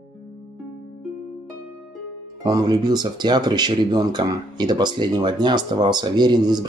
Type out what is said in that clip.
Он влюбился в театр еще ребенком и до последнего дня оставался верен избранному.